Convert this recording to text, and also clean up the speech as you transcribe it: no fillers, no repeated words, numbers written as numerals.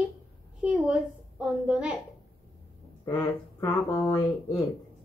He was on the net. That's probably it.